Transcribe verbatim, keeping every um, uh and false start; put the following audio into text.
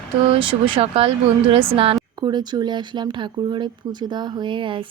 তো শুভ সকাল বন্ধুরা, স্নান করে চলে আসলাম, ঠাকুর ঘরে পুজো দেওয়া হয়ে গেছে।